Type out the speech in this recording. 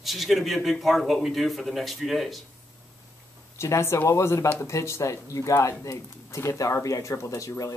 She's going to be a big part of what we do for the next few days. Jennessa, what was it about the pitch that you got to get the RBI triple that you really